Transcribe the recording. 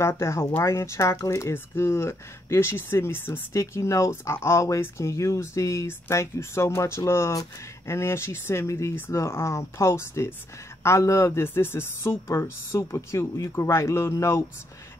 About that Hawaiian chocolate is good. Then she sent me some sticky notes. I always can use these. Thank you so much, love. And then she sent me these little Post-its. I love this. This is super, super cute. You can write little notes.